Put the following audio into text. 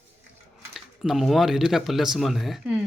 ನಮ್ಮ ಅವ್ವಾರು ಹೀರೆಕಾಯಿ ಪಲ್ಯ ಸುಮ್ಮನೆ.